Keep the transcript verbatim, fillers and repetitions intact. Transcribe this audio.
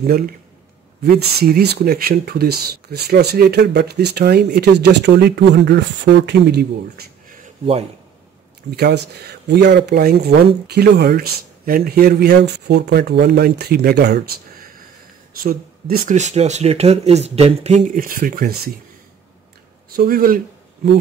Signal with series connection to this crystal oscillator, but this time it is just only two hundred forty millivolts. Why? Because we are applying one kilohertz and here we have four point one nine three megahertz. So this crystal oscillator is damping its frequency. So we will move